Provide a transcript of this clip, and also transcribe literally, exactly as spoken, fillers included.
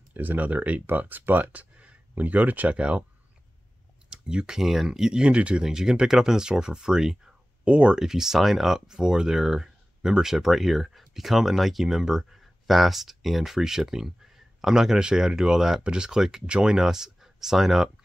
is another eight bucks. But when you go to checkout, you can you can do two things. You can pick it up in the store for free, or if you sign up for their membership right here, become a Nike member, fast and free shipping. I'm not gonna show you how to do all that, but just click join us, sign up.